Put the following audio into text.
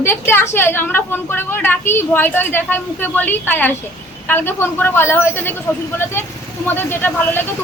দেখতে আসে, আমরা ফোন করে করে ডাকি, ভয় টয় দেখাই, মুখে বলি, তাই আসে। কালকে ফোন করে বলা হয়েছে নাকি শ্বশুর বলেছে তোমাদের যেটা ভালো লাগে।